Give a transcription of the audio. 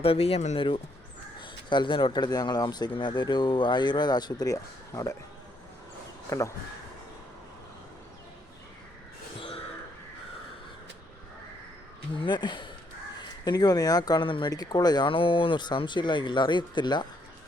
മാധവീയം എന്നൊരു സ്ഥലത്തിന്റെ തൊട്ടടുത്ത് ഞങ്ങൾ താമസിക്കുന്നത്. അതൊരു ആയുർവേദ ആശുപത്രിയാണ് അവിടെ. കണ്ടോ? പിന്നെ എനിക്ക് തോന്നി ആ കാണുന്ന മെഡിക്കൽ കോളേജ് ആണോ എന്നൊരു സംശയമില്ല, അറിയത്തില്ല.